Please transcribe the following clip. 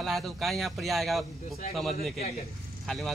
है तो कहाँ यहाँ पर आएगा समझने के लिए, खाली वहाँ।